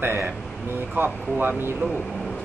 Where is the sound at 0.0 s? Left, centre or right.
Right.